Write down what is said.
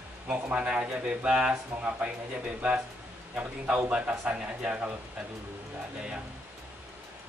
Mau kemana aja bebas, mau ngapain aja bebas. Yang penting tahu batasannya aja kalau kita dulu, nggak ada yang.